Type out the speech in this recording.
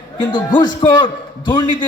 কিন্তু ঘুষখোর দুর্নীতি।